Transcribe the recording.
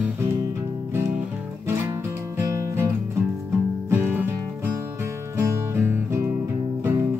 (no speech)